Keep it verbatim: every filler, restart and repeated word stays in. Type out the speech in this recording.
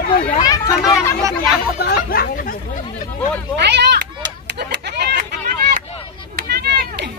Sama yang kuat ya. Ayo.